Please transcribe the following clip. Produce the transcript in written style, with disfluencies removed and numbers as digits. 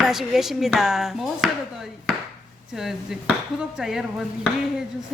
하시고 계십니다. 못 살아도 구독자 여러분 이해해 주세요.